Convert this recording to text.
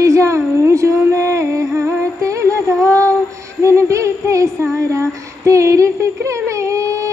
जाऊं जो मैं हाथ लगाऊं, दिन बीते सारा तेरी फिक्र में।